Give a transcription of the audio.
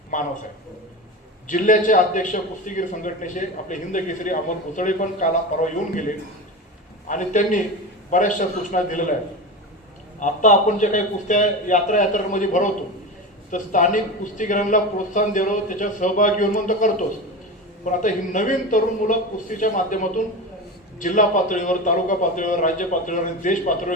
मानस आहे. जिल्ह्याचे अध्यक्ष कुस्तीगीर संघटनेचे आपले हिंद केसरी अमोल भुतळे पण काल परवा येऊन गेले आणि त्यांनी बऱ्याचशा सूचना दिलेल्या आहेत. आत्ता आपण जे काही कुस्त्या यात्रांमध्ये भरवतो, तर स्थानिक कुस्तीगिरांना प्रोत्साहन देणं, त्याच्या सहभागी म्हणून तर करतोच, पण आता ही नवीन तरुण मुलं कुस्तीच्या माध्यमातून जिल्हा पातळीवर, तालुका पातळीवर, राज्य पातळीवर आणि देश पातळीवर.